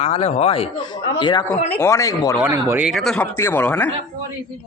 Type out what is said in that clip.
নাহলে হয় এরকম অনেক বড়, অনেক বড়। এটা তো সব থেকে বড়, হ্যাঁ না?